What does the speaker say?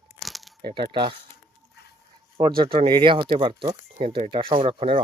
এটা একটা পর্যটন এরিয়া হতে পারতো, কিন্তু এটা সংরক্ষণের।